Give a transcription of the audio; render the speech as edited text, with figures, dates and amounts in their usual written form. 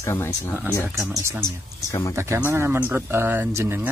Agama Islam. Beragama Islam ya. Agama. Bagaimana menurut jenengan?